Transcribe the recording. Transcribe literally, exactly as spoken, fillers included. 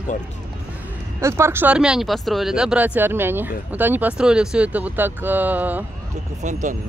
Парке. Это парк, что армяне построили, да, да братья армяне? Да. Вот они построили все это вот так. Э... Только фонтан.